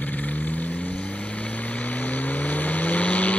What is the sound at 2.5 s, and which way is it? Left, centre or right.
Vehicle, left.